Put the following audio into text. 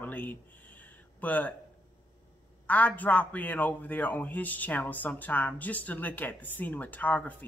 Believe. But I drop in over there on his channel sometime just to look at the cinematography.